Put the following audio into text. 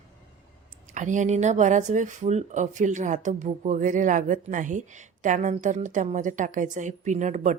आणि यांनी ना बराच वेळ फुल फील राहतं, भूक वगैरे लागत नाही. त्यानंतर ना त्यामध्ये टाकायचं आहे पीनट बटर.